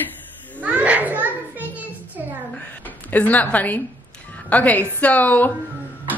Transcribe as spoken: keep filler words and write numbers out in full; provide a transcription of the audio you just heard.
Mom, show the fidgets to them. Isn't that funny? Okay, so.